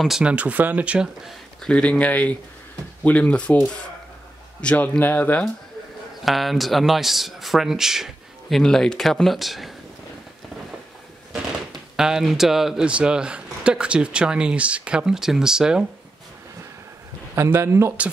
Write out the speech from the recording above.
Continental furniture, including a William IV jardiniere there, and a nice French inlaid cabinet. And there's a decorative Chinese cabinet in the sale. And then, not to